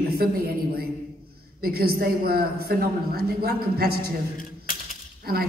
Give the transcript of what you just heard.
For me anyway, because they were phenomenal and they weren't competitive. And I